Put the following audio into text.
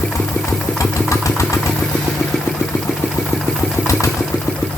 (no speech)